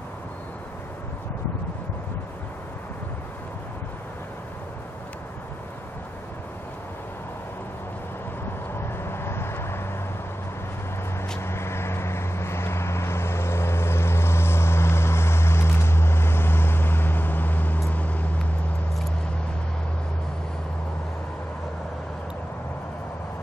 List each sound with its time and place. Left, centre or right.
8.9 s vehicle: left
11.3 s vehicle: left